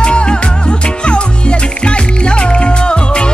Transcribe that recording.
Oh, yes, I know.